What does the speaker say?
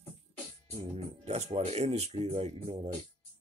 That's why the industry, like, you know, like,